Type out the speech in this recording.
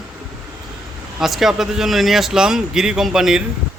আজকে আপনাদের জন্য নিয়ে আসলাম গিরি কোম্পানির।